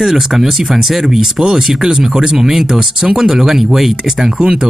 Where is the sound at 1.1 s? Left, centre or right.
Centre.